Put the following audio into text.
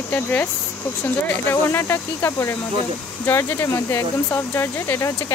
একটা ড্রেস খুব সুন্দর। এটা ওড়নাটা কি কাপড়ের মধ্যে? জর্জেটের মধ্যে, একদম সফট জর্জেট। এটা হচ্ছে।